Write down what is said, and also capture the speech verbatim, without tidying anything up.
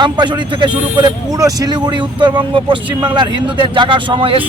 চম্পাসারি থেকে শুরু করে পুরো শিলিগুড়ি, উত্তরবঙ্গ, পশ্চিমবাংলার হিন্দুদের জাগার সময়।